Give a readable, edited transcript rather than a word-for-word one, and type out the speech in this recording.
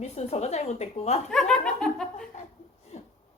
순서가 잘못됐구만.